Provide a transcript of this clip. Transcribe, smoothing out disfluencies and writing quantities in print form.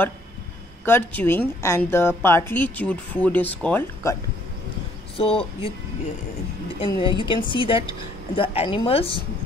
Or cud chewing, and the partly chewed food is called cud. So you can see that the animals